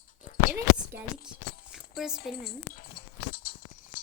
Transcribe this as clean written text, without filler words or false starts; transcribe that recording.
Evet, geldik. Burası benim evim.